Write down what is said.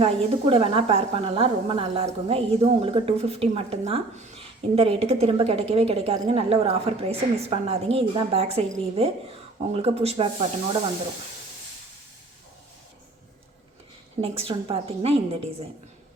எது கூட வேணால் பேர் பண்ணலாம், ரொம்ப நல்லா இருக்குங்க. இதுவும் உங்களுக்கு 250 மட்டும்தான். இந்த ரேட்டுக்கு திரும்ப கிடைக்கவே கிடைக்காதுங்க. நல்ல ஒரு ஆஃபர் ப்ரைஸை மிஸ் பண்ணாதீங்க. இதுதான் back side view. உங்களுக்கு புஷ் பேக் பட்டனோடு வந்துடும். நெக்ஸ்ட் ஒன் பார்த்தீங்கன்னா இந்த டிசைன்.